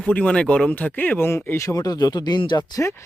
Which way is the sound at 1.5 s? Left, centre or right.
Left.